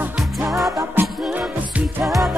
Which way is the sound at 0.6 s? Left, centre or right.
Right.